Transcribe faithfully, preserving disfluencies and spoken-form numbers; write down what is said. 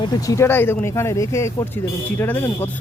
একটু চিটেটা এই দেখুন এখানে রেখে এ করছি, দেখুন চিটেটা দেখুন কত।